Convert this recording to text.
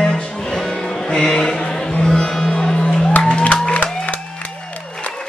Hey.